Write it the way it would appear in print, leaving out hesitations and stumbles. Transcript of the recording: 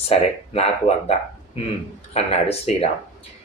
సరే, నాకు 100 అన్నాడు శ్రీరామ్.